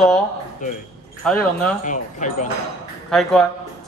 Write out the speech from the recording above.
轴。对。还有呢？还有开关。开关。